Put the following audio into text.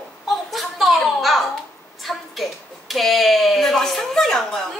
아, 먹고 싶다. 참기름과 참깨. 오케이. 근데 맛이 상상이 안 가요.